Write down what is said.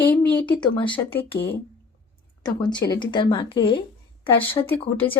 এই মেয়েটি তোমার সাথে কে? তখন ছেলেটি তার মাকে তার সাথে ঘটে যাওয়া।